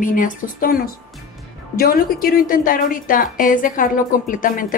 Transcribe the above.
A estos tonos. Yo lo que quiero intentar ahorita es dejarlo completamente